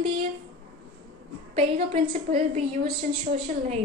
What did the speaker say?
The Pareto principle be used in social life?